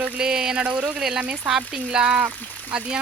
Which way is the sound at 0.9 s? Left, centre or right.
Centre.